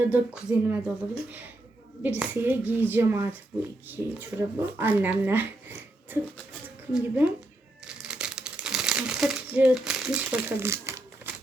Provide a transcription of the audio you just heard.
Ya da kuzenime de olabilir. Birisiyle giyeceğim artık bu iki çorabı. Annemle. Tık tıkım gibi. Kaç lira tutmuş bakalım.